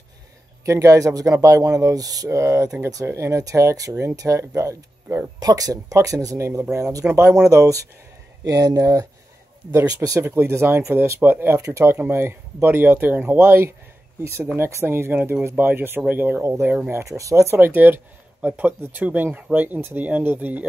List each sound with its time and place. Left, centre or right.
0.7 s speech: right
3.1 s speech: right
5.4 s speech: right
7.1 s speech: right
7.4 s speech: right
10.2 s speech: right
17.6 s speech: right